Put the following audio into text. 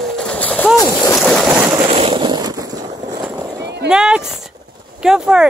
Go! Next! Go for it.